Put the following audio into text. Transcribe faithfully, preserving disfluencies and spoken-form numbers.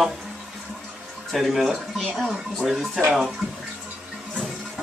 Teddy Miller. Yeah. Oh. Where's his towel?